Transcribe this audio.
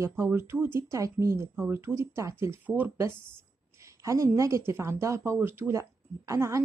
Power 2 دي بتاعت مين؟ ال power 2 دي بتاعت ال 4 بس. هل ال negative عندها power 2؟ لا. يبقى أنا عندي.